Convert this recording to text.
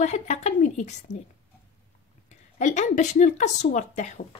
1 أقل من x 2. الآن باش نلقى الصور تاعهم.